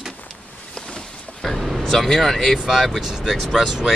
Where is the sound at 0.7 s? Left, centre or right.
Centre.